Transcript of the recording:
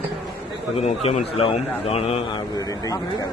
നമുക്ക് നോക്കിയാൽ മനസ്സിലാവും, ഇതാണ് ആ വീടിന്റെ.